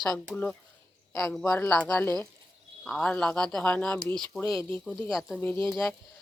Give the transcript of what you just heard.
শাকগুলো একবার লাগালে আর লাগাতে হয় না, বীজ পড়ে এদিক ওদিক এত বেরিয়ে যায়।